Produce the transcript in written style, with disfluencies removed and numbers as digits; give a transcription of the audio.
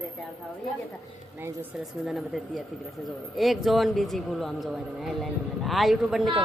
તૈયાર થવા વહી ગયા હતા. ને જો સરસ મજાના બધા તૈયાર થઈ ગયા છે. જો એક જોન બીજી ભૂલો આમ જોવાય તમે લાઈન લાઈન. આ યુટ્યુબરની તો.